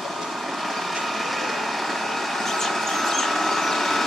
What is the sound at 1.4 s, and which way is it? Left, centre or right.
Vehicle, centre.